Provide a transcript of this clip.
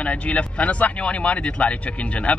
اجي له، فنصحني واني ما أريد يطلع لي check engine.